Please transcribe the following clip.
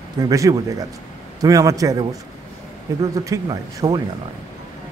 তুমি বেশি বুঝে গেছো, তুমি আমার চেয়ারে বসো, এগুলো তো ঠিক নয়, শোভনীয় নয়।